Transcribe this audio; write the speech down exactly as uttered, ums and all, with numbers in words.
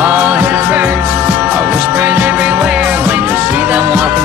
Bald-headed birds are whispering everywhere when you see them walking.